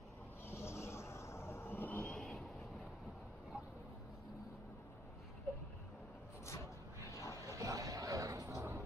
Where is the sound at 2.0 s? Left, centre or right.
Centre.